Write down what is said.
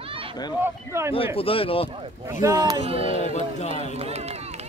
Daj, podaj, no. Daj, no, daj, no.